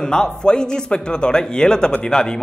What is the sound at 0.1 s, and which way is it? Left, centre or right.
A man's voice, centre.